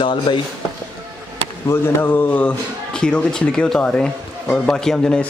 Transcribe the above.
लाल भाई वो जो है ना वो खीरों के छिलके उतार रहे हैं और बाकी हम जो है।